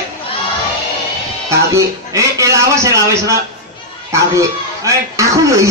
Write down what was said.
Kaki. Ilawis, ilawis ra. Kaki. Aku yo.